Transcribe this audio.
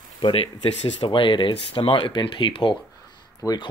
But this is the way it is. There might have been people we